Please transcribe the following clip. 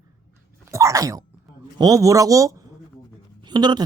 콜라요. 어, 뭐라고? 현대로테.